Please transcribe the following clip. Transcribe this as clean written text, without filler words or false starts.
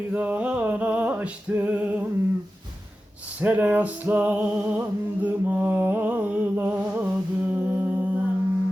Açtım, sele yaslandım ağladım.